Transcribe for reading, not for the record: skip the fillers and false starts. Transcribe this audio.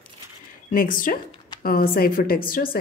Next, cipher text.